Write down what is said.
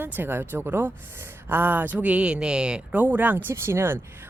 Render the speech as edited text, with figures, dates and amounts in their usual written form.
제가 이쪽으로, 저기, 네, 로우랑 집시는